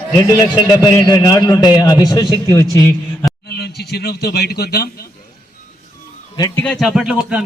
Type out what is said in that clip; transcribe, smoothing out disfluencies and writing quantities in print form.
2,72,000 నాడులు ఉంటాయి. ఆ విశ్వశక్తి వచ్చి నుంచి చిరునవ్వుతో బయటకు వద్దాం, గట్టిగా చప్పట్లు కొడదాం.